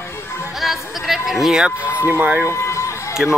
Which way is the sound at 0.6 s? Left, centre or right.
Centre.